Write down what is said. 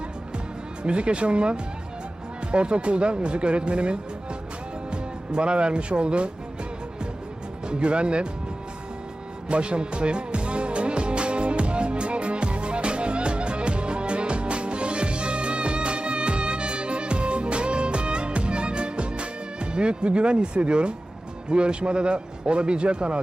Müzik yaşamıma ortaokulda müzik öğretmenimin bana vermiş olduğu güvenle başlamaktayım. Büyük bir güven hissediyorum. Bu yarışmada da olabileceği kanaat.